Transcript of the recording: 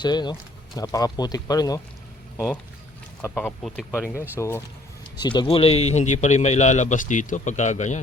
Ayun, no? Napakaputik pa rin, no? Oh, napakaputik pa rin, guys. So si Dagul ay hindi pa rin mailalabas dito pagka ganyan.